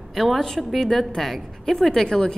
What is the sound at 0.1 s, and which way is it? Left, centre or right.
Speech, centre.